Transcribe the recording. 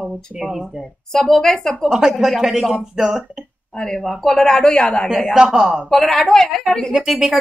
वो छुपा हुआ। Dude, he's dead. सब हो गए, सबको Oh my god, trying to get snow. अरे वाह, कोलोराडो याद आ गया यार। Stop. Colorado है यार। We have to make our